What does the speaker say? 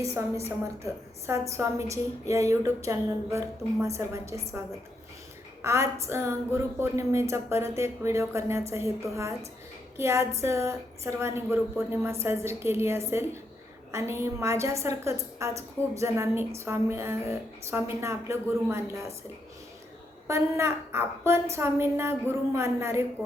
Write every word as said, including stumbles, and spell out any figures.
स्वामी समर्थ. सात स्वामीजी या यूट्यूब चॅनलवर तुम्हा सर्वांचे स्वागत. आज गुरुपौर्णिमेचा परत एक व्हिडिओ करण्याचा हेतू हाच की आज सर्वांनी गुरुपौर्णिमा साजरी केली असेल आणि माझ्यासारखंच आज खूप जणांनी स्वामी स्वामींना आपलं गुरु मानलं असेल. पण आपण स्वामींना गुरु मानणारे कोण?